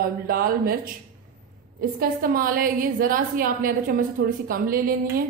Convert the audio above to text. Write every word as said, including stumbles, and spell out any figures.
लाल मिर्च, इसका इस्तेमाल है। ये ज़रा सी आपने आधा चम्मच से थोड़ी सी कम ले लेनी है।